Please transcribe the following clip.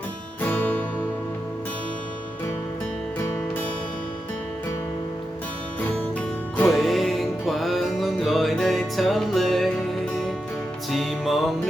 เคว้งคว้างล่องลอยในทะเล ที่มอง